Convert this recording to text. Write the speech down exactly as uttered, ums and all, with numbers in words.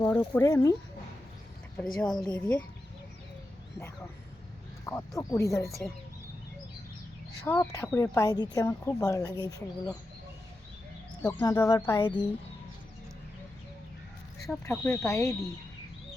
বড় করে আমি তারপরে জল দিয়ে দিয়ে দেখো কত কুড়ি ধরেছে। সব ঠাকুরের পায়ে দিতে আমার খুব ভালো লাগে এই ফুলগুলো। লোকনাথ বাবার পায়ে দিই, সব ঠাকুরের পায়েই দিই।